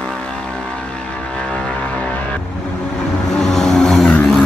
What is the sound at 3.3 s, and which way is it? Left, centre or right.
Vehicle, centre.